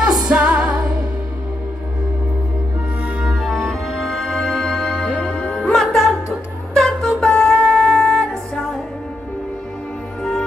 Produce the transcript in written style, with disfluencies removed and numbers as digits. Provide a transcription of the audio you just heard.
Assai, ma tanto, tanto bene assai.